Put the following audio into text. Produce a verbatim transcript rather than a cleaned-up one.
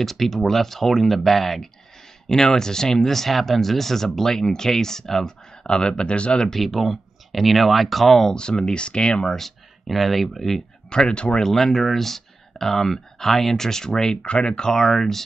People were left holding the bag. You know, it's a shame this happens. This is a blatant case of, of it, but there's other people. And, you know, I call some of these scammers, you know, they predatory lenders, um, high interest rate credit cards.